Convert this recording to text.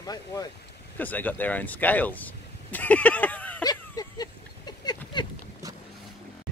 Mate, why? Because they got their own scales.